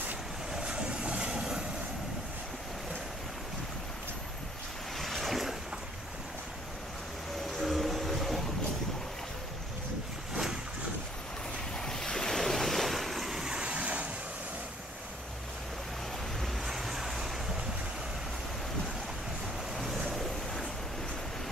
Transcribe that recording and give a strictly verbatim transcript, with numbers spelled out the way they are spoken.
(no speech)